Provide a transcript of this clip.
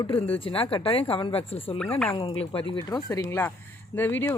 இருந்துச்சுன்னா கட்டாயம் கமெண்ட் பாக்ஸில் சொல்லுங்கள், நாங்கள் உங்களுக்கு பதிவிடுறோம். சரிங்களா? இந்த வீடியோ.